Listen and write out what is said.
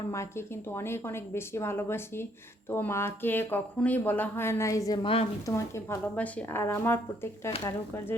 মাকে কিন্তু অনেক অনেক বেশি ভালোবাসি। তো মাকে কখনোই বলা হয় নাই যে মা আমি তোমাকে ভালোবাসি। আর আমার প্রত্যেকটা কারুকার্য।